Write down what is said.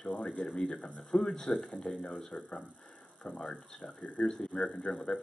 You'll only get them either from the foods that contain those or from our stuff here. Here's the American Journal of